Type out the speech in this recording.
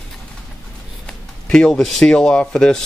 Peel the seal off of this.